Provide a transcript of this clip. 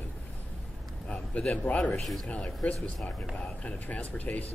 But then broader issues, kind of like Chris was talking about, kind of transportation.